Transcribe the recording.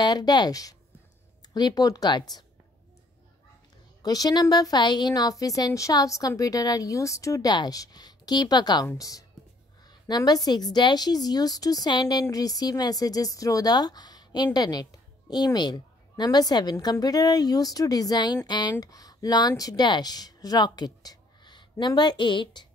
Dash report cards. Question number 5. In office and shops, computer are used to dash keep accounts. Number 6. Dash is used to send and receive messages through the internet. Email. Number 7. Computer are used to design and launch dash rocket. Number 8.